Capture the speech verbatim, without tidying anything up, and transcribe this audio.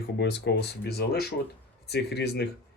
Обов'язково собі залишу от в цих різних.